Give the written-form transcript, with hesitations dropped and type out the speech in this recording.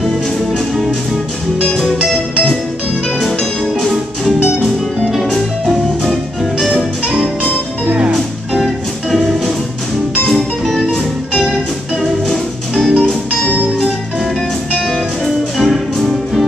(no speech)